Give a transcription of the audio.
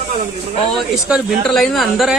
और इसका जो विंटर लाइन में अंदर है।